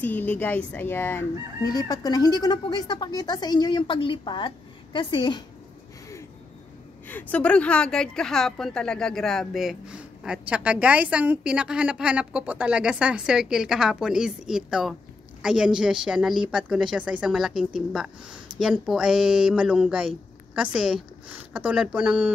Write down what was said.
Sili guys, ayan. Nilipat ko na. Hindi ko na po guys napakita sa inyo yung paglipat kasi sobrang haggard kahapon talaga, grabe. At saka guys, ang pinakahanap-hanap ko po talaga sa circle kahapon is ito. Ayan siya. Nalipat ko na siya sa isang malaking timba. Yan po ay malunggay. Kasi katulad po ng